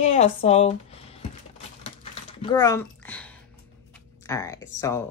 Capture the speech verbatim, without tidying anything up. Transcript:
Yeah, so, girl, all right, so.